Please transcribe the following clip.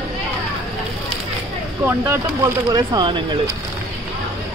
കൊണ്ടാട്ടം പോലത്തെ കുറേ സാധനങ്ങൾ.